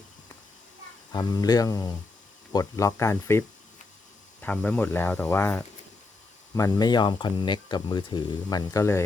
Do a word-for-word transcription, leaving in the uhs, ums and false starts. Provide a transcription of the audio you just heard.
ทำเรื่องปลดล็อกการ flip ทำไว้หมดแล้วแต่ว่ามันไม่ยอม connect กับมือถือมันก็เลย